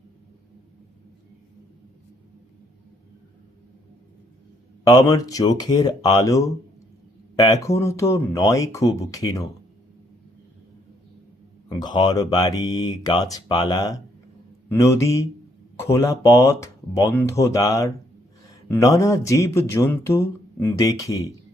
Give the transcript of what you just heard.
আমার চোখের আলো এখনো তো নয় খুব ক্ষীণ। ঘর বাড়ি, গাছপালা, নদী, খোলা পথ, বন্ধ দ্বার, নানা জীব জন্তু দেখি।